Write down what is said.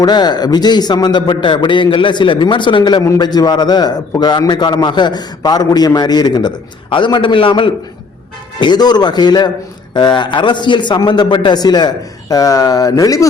கூட விஜய் சம்பந்தப்பட்ட விடயங்களில் சில விமர்சனங்களை முன்வச்சு வாரதை அண்மை காலமாக பார்க்கக்கூடிய மாதிரியே இருக்கின்றது. அது மட்டும் இல்லாமல் ஏதோ ஒரு வகையில் அரசியல் சம்பந்தப்பட்ட சில நெளிவு.